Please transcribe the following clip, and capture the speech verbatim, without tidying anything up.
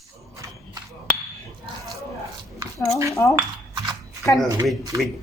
เอาเอาคัน เออไม่ไม่